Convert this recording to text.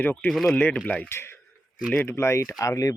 রোগটি হলো late blight, early.